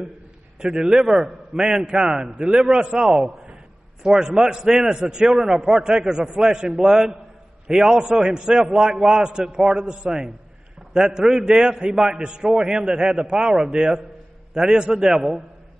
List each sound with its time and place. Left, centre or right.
0.6 s a man's voice: centre